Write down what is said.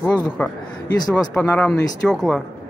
Воздуха. Если у вас панорамные стекла.